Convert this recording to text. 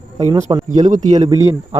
Invest பண்ண 77 billion.